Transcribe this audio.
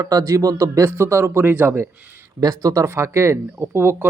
জীবন তো ব্যস্ততার উপরেই যাবে। ব্যস্ততার ফাঁকে উপভোগ।